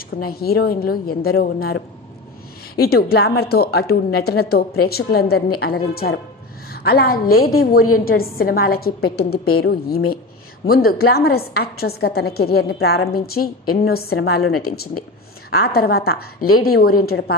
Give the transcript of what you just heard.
హీరోయిన్లు ఎందరో ఉన్నారు. ఇటు గ్లామర్తో అటు నటనతో ప్రేక్షకులందరినీ అలరించారు. అలా లేడీ ఓరియంటెడ్ సినిమాలకి పెట్టింది పేరు ఈమె. ముందు గ్లామరస్ యాక్ట్రెస్గా తన కెరియర్ని ప్రారంభించి ఎన్నో సినిమాల్లో నటించింది. ఆ తర్వాత లేడీ ఓరియంటెడ్.